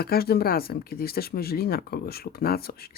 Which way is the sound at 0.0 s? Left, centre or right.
Left.